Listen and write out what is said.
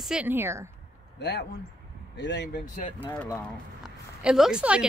Sitting here. That one, it ain't been sitting there long. It looks like